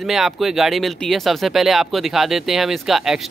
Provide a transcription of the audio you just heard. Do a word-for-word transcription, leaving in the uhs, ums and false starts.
में आपको एक गाड़ी मिलती है। सबसे पहले आपको दिखा देते हैं हम इसका।